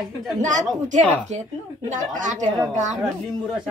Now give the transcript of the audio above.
न कुटेर खेद्नु न काटेर गाड्नु। लिम्बू र।